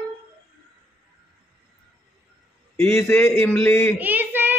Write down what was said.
ई से इमली। ई से।